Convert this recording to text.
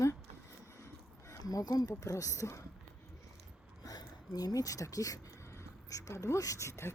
Mogą po prostu nie mieć takich przypadłości, tak?